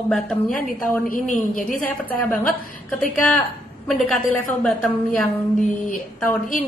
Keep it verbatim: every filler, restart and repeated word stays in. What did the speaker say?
Bottomnya di tahun ini. Jadi saya percaya banget ketika mendekati level bottom yang di tahun ini.